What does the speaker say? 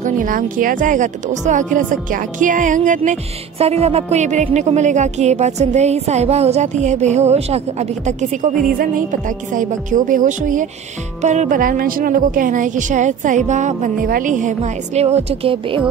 को नीलाम किया जाएगा। तो दोस्तों आखिर ऐसा क्या किया है अंगद ने? साथ ही साथ आपको ये भी देखने को मिलेगा कि ये बात सुनते ही साहिबा हो जाती है बेहोश। अभी तक किसी को भी रीज़न नहीं पता कि साहिबा क्यों बेहोश हुई है, पर बरान मेंशन वालों को कहना है कि शायद साहिबा बनने वाली है माँ, इसलिए वो हो चुकी है बेहोश।